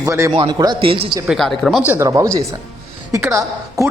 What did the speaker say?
ఇవ్వలేము అని కూడా తేల్చి చెప్పే కార్యక్రమం చంద్రబాబు చేశారు. ఇక్కడ.